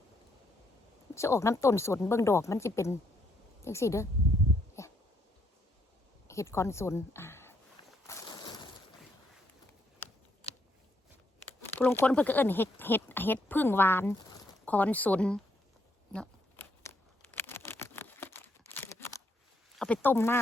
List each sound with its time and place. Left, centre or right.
1.1 s speech: centre
4.8 s a sound: centre
6.2 s a sound: centre
11.8 s speech: centre
16.1 s crumpling: centre
19.7 s speech: centre